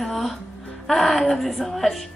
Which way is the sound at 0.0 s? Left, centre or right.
Centre.